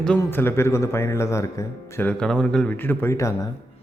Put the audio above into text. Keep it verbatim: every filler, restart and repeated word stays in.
சில பேருக்கு வந்து பயனுள்ளதாக இருக்குது. சில கணவன்கள் விட்டுட்டு போயிட்டாங்க.